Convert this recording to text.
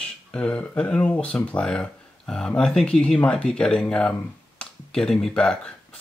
An awesome player. And I think he might be getting me back.